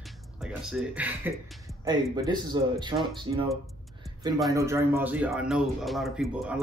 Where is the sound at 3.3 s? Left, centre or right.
Right.